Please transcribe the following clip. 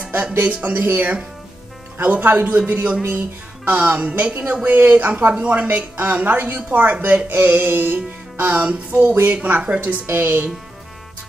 Updates on the hair. I will probably do a video of me making a wig. I'm probably going to make not a U-part, but a full wig when I purchase a